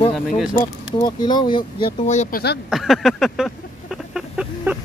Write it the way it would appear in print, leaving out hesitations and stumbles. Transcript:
Namin guys, oh. Tuwa kilaw, ya tuwa ya pasag.